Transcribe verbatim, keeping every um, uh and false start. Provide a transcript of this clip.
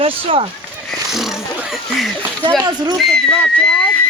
Хорошо. Це у нас група два п'ять.